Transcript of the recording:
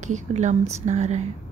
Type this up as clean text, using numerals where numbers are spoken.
कि लम्स ना रहे।